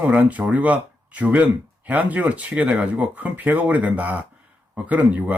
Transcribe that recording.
한 조류가 주변 해안 지역을 치게 돼가지고 큰 피해가 오게 된다. 그런 이유가.